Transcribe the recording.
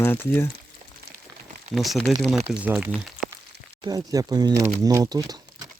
Є, но сидить вона під заднє. Опять я поміняв дно тут.